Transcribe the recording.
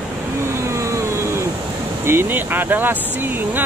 Ini adalah singa.